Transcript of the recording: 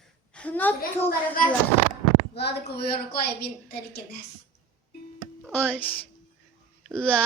Ну, Перевернута Владиковою рукою, він телекінез. Ось.